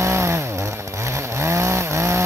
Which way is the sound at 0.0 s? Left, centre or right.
Right.